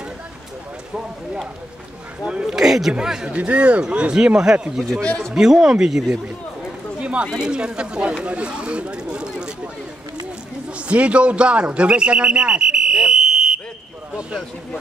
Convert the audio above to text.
Геть, Діма. Відійди. Діма, геть відійди, блядь. Бігом відійди, блядь. Стій до удару, дивися на м'яч.